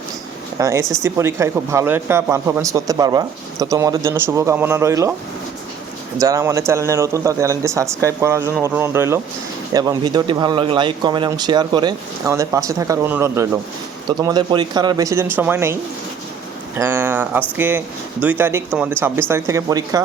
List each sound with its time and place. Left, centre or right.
0.6 s speech: centre
6.1 s speech: centre